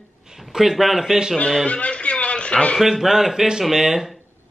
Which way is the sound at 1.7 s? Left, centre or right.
Left.